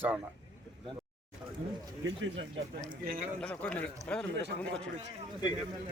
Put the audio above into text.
ఉన్నా.